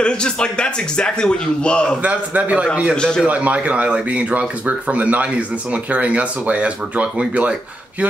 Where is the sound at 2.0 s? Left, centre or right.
Right.